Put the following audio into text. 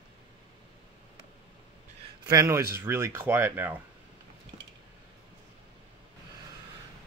Fan noise is really quiet now.